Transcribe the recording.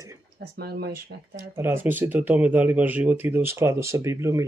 Ezt már ma is megtehetitek. Razmislite o tome da li vaš život ide u skladu sa Biblijom.